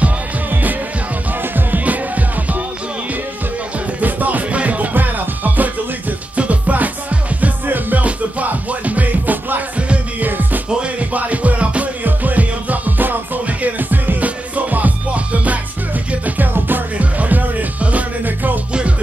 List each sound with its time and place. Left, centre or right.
0.5 s music: right
4.0 s music: right
18.7 s music: right